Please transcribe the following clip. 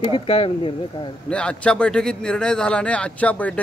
बैठकीत काय निर्णय काय? नाही, आजच्या बैठकीत निर्णय झाला नाही. आजच्या बैठकीत.